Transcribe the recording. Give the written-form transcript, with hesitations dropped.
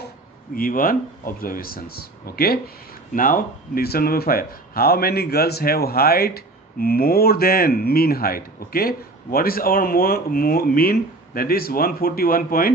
Given observations. Okay, now question number 5. How many girls have height more than mean height? Okay, what is our more mean? That is 141.